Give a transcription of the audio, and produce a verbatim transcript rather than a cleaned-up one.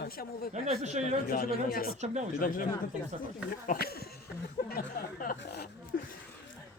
Musiał mu wypaść. Jak najwyższej ręce, żeby ręce podciągnęły się. Dobrze. Tą wysokość.